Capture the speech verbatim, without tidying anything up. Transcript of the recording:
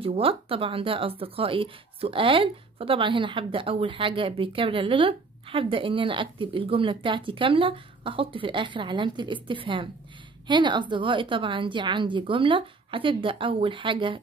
What، طبعا ده أصدقائي سؤال. فطبعا هنا هبدأ أول حاجة ب capital letter، هبدأ إن أنا أكتب الجملة بتاعتي كاملة، هحط في الآخر علامة الاستفهام. هنا أصدقائي طبعا دي عندي جملة، هتبدأ أول حاجة.